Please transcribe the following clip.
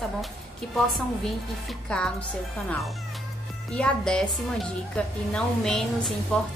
Tá bom? Que possam vir e ficar no seu canal. E a 10ª dica, e não menos importante,